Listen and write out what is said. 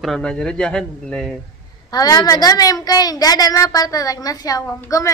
છોકરાના આજે રજા હે ને એટલે. હવે અમે ગમે એમ કઈ દાદા ના પાડતા હતા કે નથી આવવું, આમ ગમે.